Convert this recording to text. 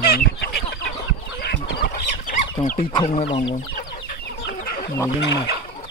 ចង់ពីរធុងហើយបងប្អូននេះមក។